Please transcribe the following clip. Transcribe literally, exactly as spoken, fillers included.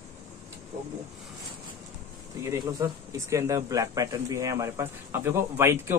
तो ये देख लो सर, इसके अंदर ब्लैक पैटर्न भी है हमारे पास। अब देखो व्हाइट के।